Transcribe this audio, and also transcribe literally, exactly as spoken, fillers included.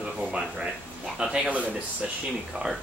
A whole bunch, right? Yeah. Now take a look at this sashimi cart.